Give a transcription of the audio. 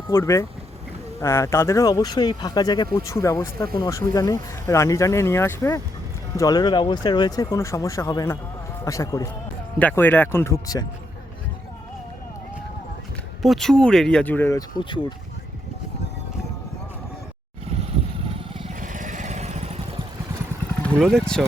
করবে তাদেরও অবশ্যই এই ফাঁকা জায়গায় প্রচুর ব্যবস্থা, কোনো অসুবিধা নেই। রানি টানিয়ে নিয়ে আসবে, জলেরও ব্যবস্থা রয়েছে, কোনো সমস্যা হবে না আশা করি। দেখো এরা এখন ঢুকছে, প্রচুর এরিয়া জুড়ে রয়েছে, প্রচুর। ধুলো দেখছো?